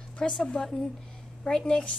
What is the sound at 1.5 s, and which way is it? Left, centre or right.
Speech, centre.